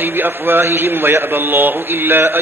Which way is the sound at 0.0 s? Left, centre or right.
Right.